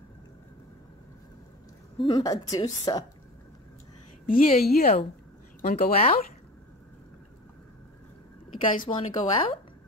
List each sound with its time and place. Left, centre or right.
2.0 s a woman's voice: centre
4.3 s speech: left
8.7 s speech: left